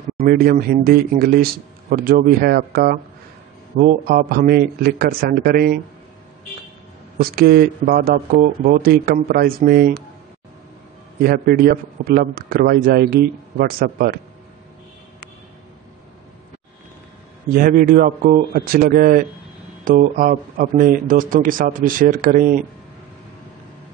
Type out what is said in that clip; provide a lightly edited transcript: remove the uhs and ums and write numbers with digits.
Medium Hindi, English और जो भी है आपका, वो आप हमें लिखकर सेंड करें। उसके बाद आपको बहुत ही कम प्राइस में यह PDF उपलब्ध करवाई जाएगी व्हाट्सएप पर। यह वीडियो आपको अच्छी लगे तो आप अपने दोस्तों के साथ भी शेयर करें।